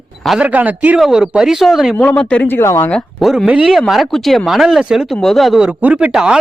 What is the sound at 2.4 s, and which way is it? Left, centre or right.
Speech, left.